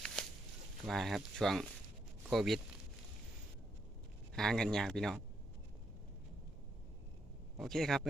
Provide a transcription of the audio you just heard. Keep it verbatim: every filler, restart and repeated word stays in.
ว่าครับช่วงโควิด หาเงินยากพี่น้อง โอเคครับ